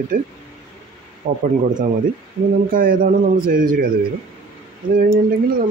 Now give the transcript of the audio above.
Open കൊടുത്താൽ മതി. അപ്പോൾ നമുക്ക് ഏതാണോ നമ്മൾ സേവ് ചെയ്തിരിക്കുന്നത് അത് വരും. അത് കഴിഞ്ഞിട്ടുണ്ടെങ്കിൽ.